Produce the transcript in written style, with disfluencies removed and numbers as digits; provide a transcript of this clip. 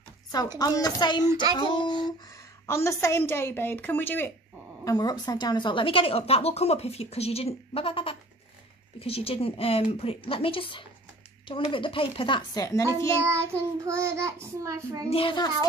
So on the same day, babe, can we do it? And we're upside down as well. Let me get it up. That will come up if you, because you didn't, put it. Let me just, don't want to rip the paper. That's it. And then if you, I can put it next to my friend. Yeah, that's